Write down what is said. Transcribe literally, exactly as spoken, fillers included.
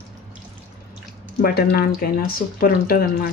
Butter నాన్కైనా super ఉంటుంది అన్నమాట.